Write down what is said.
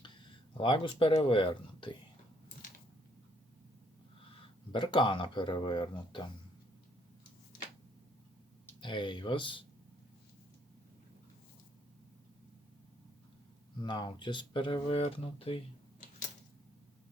Лагус перевернутий. Беркана перевернута. Ейвас. Наутіс перевернутий.